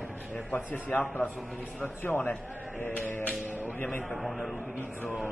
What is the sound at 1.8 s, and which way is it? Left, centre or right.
Speech, left.